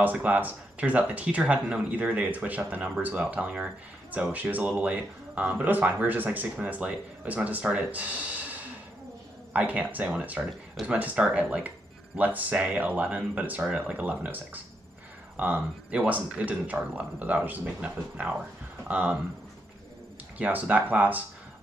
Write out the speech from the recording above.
Was the class. Turns out the teacher hadn't known either. They had switched up the numbers without telling her, so she was a little late. But it was fine. We were just like 6 minutes late. It was meant to start at, I can't say when it started. It was meant to start at like, let's say 11, but it started at like 11:06. It didn't start at 11, but that was just making up an hour. Yeah, so that class.